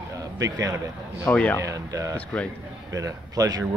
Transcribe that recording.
Big fan of it. You know, Oh yeah, and that's great. Been a pleasure.